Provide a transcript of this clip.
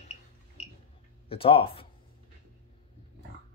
It's off.